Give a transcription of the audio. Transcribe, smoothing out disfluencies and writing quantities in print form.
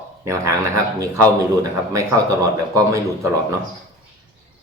แนวทางนะครับ มีเข้ามีหลุดนะครับ ไม่เข้าตลอดแล้วก็ไม่หลุดตลอดเนาะ